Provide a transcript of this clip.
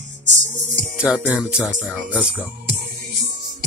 Tap in to tap out. Let's go.